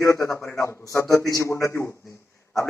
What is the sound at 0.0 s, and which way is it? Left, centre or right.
A man's voice, left.